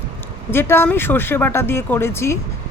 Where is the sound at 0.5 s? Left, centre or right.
Centre.